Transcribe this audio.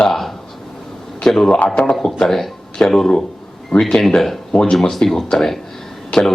ಕೆಲವರು ಆಟಾಡಕ್ಕೆ ಹೋಗ್ತಾರೆ, ಕೆಲವರು ವೀಕೆಂಡ್ ಮೋಜು ಮಸ್ತಿಗೆ ಹೋಗ್ತಾರೆ, ಕೆಲವರು.